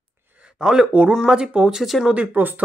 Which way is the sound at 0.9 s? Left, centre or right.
Right.